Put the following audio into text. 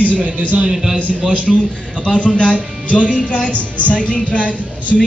Geyser and design and Dyson washroom. Apart from that, jogging tracks, cycling track, swimming.